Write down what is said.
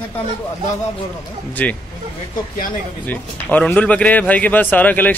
सकता, मेरे को अंदाजा बोल रहा हूँ जी। वेट तो क्या नहीं कभी। जी। और उंडुल बकरे भाई के पास सारा कलेक्शन।